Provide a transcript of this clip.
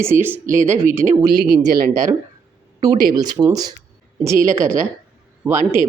Seeds లేదా వీటిని ఉల్లి గింజలు అంటారు, 2 టేబుల్ స్పూన్స్. జీలకర్ర 1 టేబుల్.